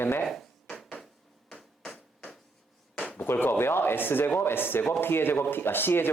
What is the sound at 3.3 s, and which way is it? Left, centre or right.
Speech, left.